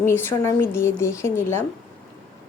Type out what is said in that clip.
মিশ্রণ আমি দিয়ে দেখে নিলাম।